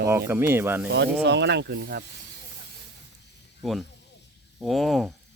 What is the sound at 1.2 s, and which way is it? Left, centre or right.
Speech, right.